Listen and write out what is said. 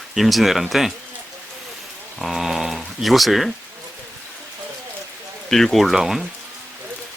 임진왜란 때 이곳을 밀고 올라온.